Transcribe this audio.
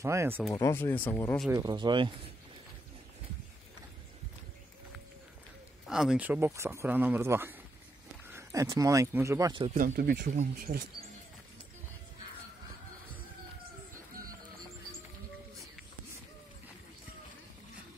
Вражає, заворожує, заворожує, вражає. А з іншого боку сакура номер 2. Це маленьку ми вже бачили, підемо тобі глянемо ще раз.